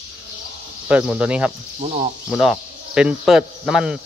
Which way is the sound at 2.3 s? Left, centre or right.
Centre.